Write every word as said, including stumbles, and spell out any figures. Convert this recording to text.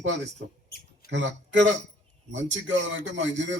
సంపాదిస్తాం. కానీ అక్కడ మంచిగా కావాలంటే మా ఇంజనీర్.